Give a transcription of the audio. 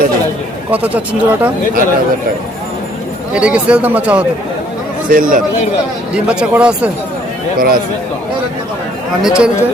কত চাচ্ছেন জোড়াটা? 8,000 টাকা। এটা কি সেল দাম না চাওয়া দাম? সেল দাম। ডিম বাচ্চা করা আছে? করা আছে। আর নিচের যে?